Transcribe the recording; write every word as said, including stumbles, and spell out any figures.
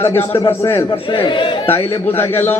বুঝতে পারছেন? তাইলে বোঝা গেল।